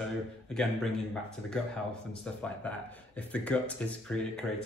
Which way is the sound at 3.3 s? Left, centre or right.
Centre.